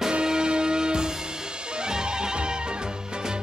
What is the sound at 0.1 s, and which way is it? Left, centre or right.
Music, right.